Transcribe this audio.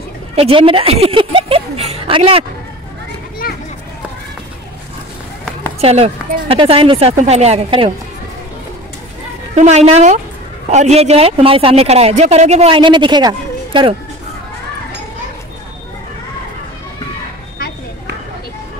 एक जेब में। अगला चलो हटो। साइन विश्वास, तुम पहले आ गए, खड़े हो। तुम आईना हो और ये जो है तुम्हारे सामने खड़ा है, जो करोगे वो आईने में दिखेगा। करो।